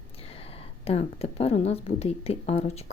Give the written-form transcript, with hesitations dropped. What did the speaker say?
Так, тепер у нас буде йти арочка.